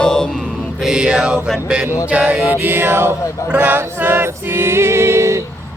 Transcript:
มเกลียวกันเป็นใจเดียว ประเสริฐศรี